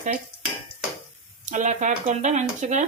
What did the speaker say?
అలా కాకుండా మంచిగా.